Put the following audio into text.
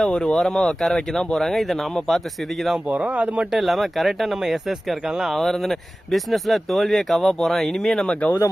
ஒரு ஓரமா உட்கார வைக்க தான் போறாங்க. இதை நாம பார்த்து சிதிக்க தான் போறோம். அது மட்டும் இல்லாம கரெக்டா நம்ம எஸ்எஸ்கே இருக்கான்ல, அவர் வந்து பிசினஸ்ல தோல்வியை கவ போறான். இனிமே நம்ம கௌதம்.